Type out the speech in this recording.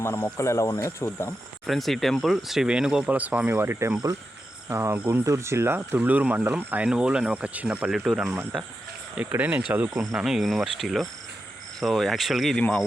మన మొక్కలు ఎలా ఉన్నాయో చూద్దాం. ఫ్రెండ్స్, ఈ టెంపుల్ శ్రీ వేణుగోపాల స్వామి వారి టెంపుల్, గుంటూరు జిల్లా తుళ్ళూరు మండలం ఐనవోలు అనే ఒక చిన్న పల్లెటూరు అనమాట. ఇక్కడే నేను చదువుకుంటున్నాను యూనివర్సిటీలో. సో యాక్చువల్గా ఇది మా